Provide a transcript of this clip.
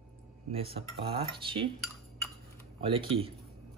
Nessa parte. Olha aqui.